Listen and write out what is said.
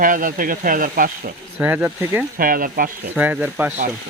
6000 থেকে 6500। 6000 থেকে 6500। 6500।